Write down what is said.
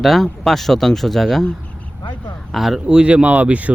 5 শতাংশ জায়গা। আর ওই যে মাওয়া বিশ্ব।